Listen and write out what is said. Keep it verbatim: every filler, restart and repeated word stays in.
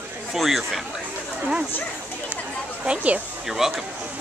for your family. Yes. Thank you. You're welcome.